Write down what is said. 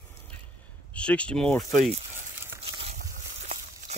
60 more feet.